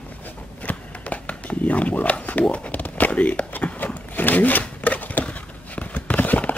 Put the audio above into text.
Tiriamola fuori. Ok.